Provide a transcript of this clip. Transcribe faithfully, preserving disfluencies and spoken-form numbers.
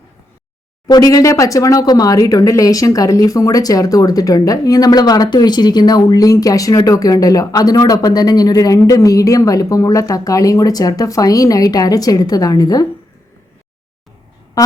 പൊടികളുടെ പച്ചമണമൊക്കെ മാറിയിട്ടുണ്ട്. ലേശം കറി ലീഫും കൂടെ ചേർത്ത് കൊടുത്തിട്ടുണ്ട്. ഇനി നമ്മൾ വറുത്ത് വെച്ചിരിക്കുന്ന ഉള്ളിയും കാഷ്യൂനട്ടും ഒക്കെ ഉണ്ടല്ലോ, അതിനോടൊപ്പം തന്നെ ഞാനൊരു രണ്ട് മീഡിയം വലുപ്പമുള്ള തക്കാളിയും കൂടെ ചേർത്ത് ഫൈനായിട്ട് അരച്ചെടുത്തതാണിത്.